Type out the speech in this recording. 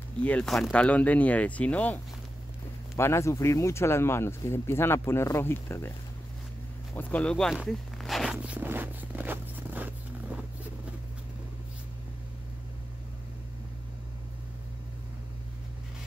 Y el pantalón de nieve. Si no, van a sufrir mucho las manos, que se empiezan a poner rojitas, vean. Vamos con los guantes.